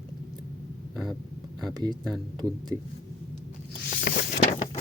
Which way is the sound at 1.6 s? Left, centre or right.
Centre.